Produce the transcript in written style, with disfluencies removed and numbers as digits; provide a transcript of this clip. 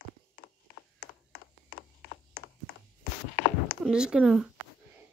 I'm just gonna.